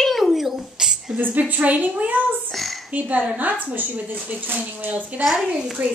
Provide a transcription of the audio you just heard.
Wheels. With his big training wheels? He better not smush you with his big training wheels. Get out of here, you crazy.